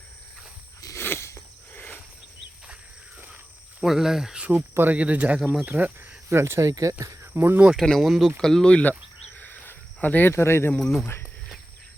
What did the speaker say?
ಒಳ್ಳೆ ಸೂಪರಾಗಿದೆ ಜಾಗ ಮಾತ್ರ ವ್ಯವಸಾಯಕ್ಕೆ. ಮಣ್ಣು ಅಷ್ಟೇ, ಒಂದು ಕಲ್ಲು ಇಲ್ಲ, ಅದೇ ಥರ ಇದೆ ಮಣ್ಣು.